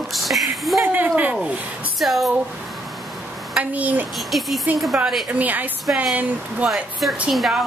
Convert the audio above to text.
No. So, I mean, if you think about it, I mean, I spend, what, $13